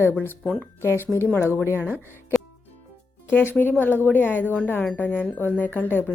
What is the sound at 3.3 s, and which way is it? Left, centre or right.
Speech, left.